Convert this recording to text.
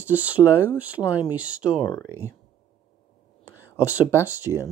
The slow, slimy story of Sebastian